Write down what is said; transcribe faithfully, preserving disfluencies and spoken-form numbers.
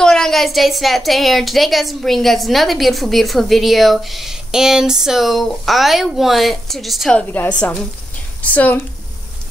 Going on, guys? Day Snapchat here, and today, guys, I'm bringing you guys another beautiful, beautiful video. And so I want to just tell you guys something. So.